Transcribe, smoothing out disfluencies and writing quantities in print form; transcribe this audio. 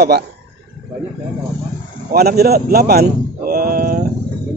Pak? Banyak ya, 8. Oh, anaknya 8. Wah.